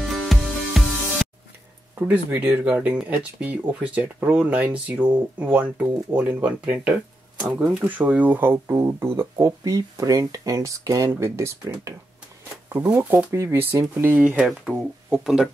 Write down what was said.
Today's video regarding HP OfficeJet Pro 9012 all-in-one printer. I'm going to show you how to do the copy, print and scan with this printer. To do a copy, we simply have to open the